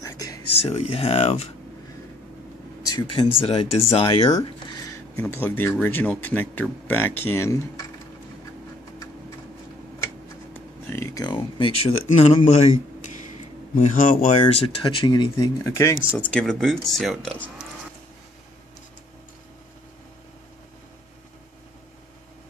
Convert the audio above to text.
Okay, so you have two pins that I desire. I'm going to plug the original connector back in. There you go. Make sure that none of my hot wires are touching anything. Okay, so let's give it a boot, see how it does.